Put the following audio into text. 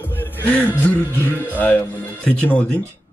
Dur dur. Ay amına. Tekin Holding.